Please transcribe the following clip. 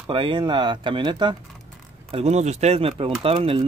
Por ahí en la camioneta. Algunos de ustedes me preguntaron el